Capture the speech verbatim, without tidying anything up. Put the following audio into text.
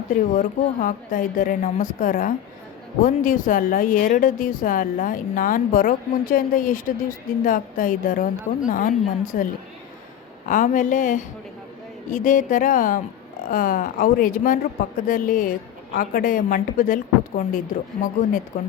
ರಾತ್ರಿವರೆಗೂ ಹಾಕ್ತಾ ಇದ್ದಾರೆ ನಮಸ್ಕಾರ. ಒಂದು ದಿವಸ ಅಲ್ಲ, ಎರಡು ದಿವಸ ಅಲ್ಲ, ನಾನು ಬರೋಕ್ಕೆ ಮುಂಚೆಯಿಂದ ಎಷ್ಟು ದಿವಸದಿಂದ ಹಾಕ್ತಾ ಇದ್ದಾರೋ ಅಂದ್ಕೊಂಡು ನಾನು ಮನಸ್ಸಲ್ಲಿ. ಆಮೇಲೆ ಇದೇ ಥರ ಅವ್ರ ಯಜಮಾನ್ರು ಪಕ್ಕದಲ್ಲಿ ಆ ಕಡೆ ಮಂಟಪದಲ್ಲಿ ಕೂತ್ಕೊಂಡಿದ್ರು ಮಗುನ ಎತ್ಕೊಂಡು.